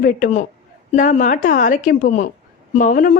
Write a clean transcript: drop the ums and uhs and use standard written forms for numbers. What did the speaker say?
పెట్టుము, నా మాట ఆలకింపుము. మౌనము.